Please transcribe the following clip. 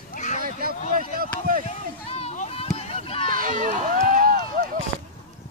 Lauf durch, lauf durch!